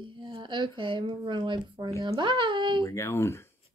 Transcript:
Yeah, okay. I'm gonna run away before now. Bye. We're gone.